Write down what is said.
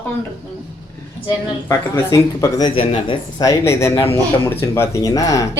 இருக்கும் ஜன்னல். பக்கத்தில் சிங்க் பக்கத்தில் ஜன்னல். சைடில் இது என்ன மூட்டை முடிச்சுன்னு பார்த்தீங்கன்னா.